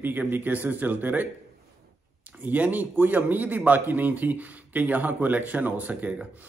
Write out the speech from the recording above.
के भी केसेस चलते रहे, यानी कोई उम्मीद ही बाकी नहीं थी कि यहाँ कोई इलेक्शन हो सकेगा।